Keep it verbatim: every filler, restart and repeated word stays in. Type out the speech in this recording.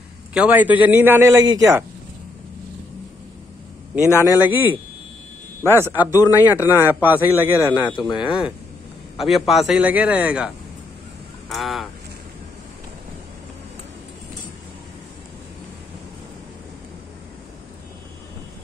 क्यों भाई, तुझे नींद आने लगी क्या? नींद आने लगी? बस अब दूर नहीं हटना है, पास ही लगे रहना है तुम्हें, हैं? अब ये पास ही लगे रहेगा। हाँ।